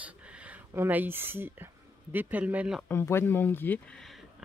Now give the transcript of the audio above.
On a ici des pêle-mêle en bois de manguier.